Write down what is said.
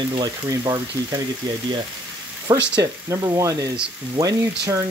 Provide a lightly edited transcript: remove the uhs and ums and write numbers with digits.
Into like Korean barbecue, you kind of get the idea. First tip, number one, is when you turn